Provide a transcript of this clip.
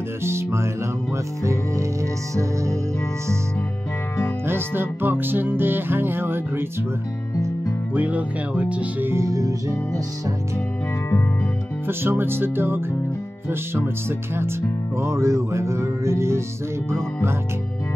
A smile on our faces. As the Boxing Day hangover greets we, we look out to see who's in the sack. For some it's the dog, for some it's the cat, or whoever it is they brought back.